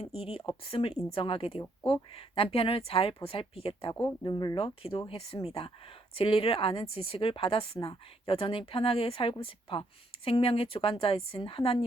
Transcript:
일이 없음을 인정하게 되었고 남편을 잘 보살피겠다고 눈물로 기도했습니다. 진리를 아는 지식을 받았으나 여전히 편하게 살고 싶어 생명의 주관자이신 하나님.